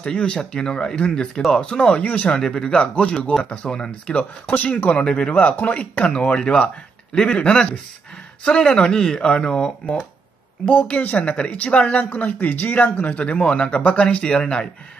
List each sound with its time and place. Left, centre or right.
0.0 s speech: centre
4.9 s speech: centre
5.3 s speech: left; by 10.0 s centre
10.7 s speech: left; by 14.7 s centre